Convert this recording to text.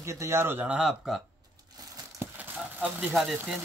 के तैयार हो जाना है आपका। अब दिखा देते हैं।